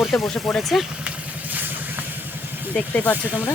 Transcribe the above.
করতে বসে পড়েছে, দেখতে পাচ্ছ তোমরা।